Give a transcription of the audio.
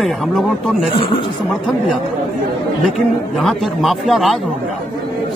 हम लोगों ने तो नैतिक रूप से समर्थन दिया था, लेकिन यहाँ तो एक माफिया राज हो गया।